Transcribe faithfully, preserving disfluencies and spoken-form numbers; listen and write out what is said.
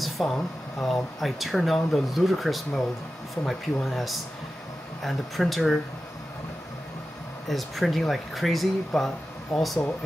Fun. Um, I turned on the ludicrous mode for my P one S, and the printer is printing like crazy, but also